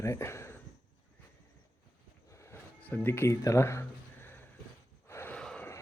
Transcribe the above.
ಸದ್ಯಕ್ಕೆ ಈ ಥರ.